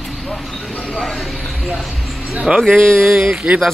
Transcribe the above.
Oke, kita.